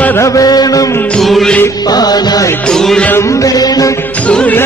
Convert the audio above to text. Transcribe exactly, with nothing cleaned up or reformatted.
വേണം. കുളിപ്പാനായി കുളം വേണം. കുള.